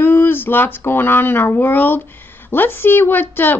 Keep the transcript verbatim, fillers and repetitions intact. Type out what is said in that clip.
News, lots going on in our world. Let's see what uh,